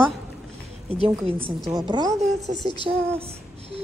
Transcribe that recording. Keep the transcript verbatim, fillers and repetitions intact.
Идем к Винсенту, обрадуется сейчас.